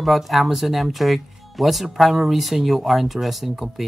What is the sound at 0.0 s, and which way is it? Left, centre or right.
Speech, centre.